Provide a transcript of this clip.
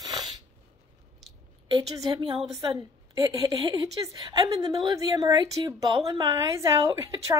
It just hit me all of a sudden. It just, I'm in the middle of the MRI tube, bawling my eyes out, trying.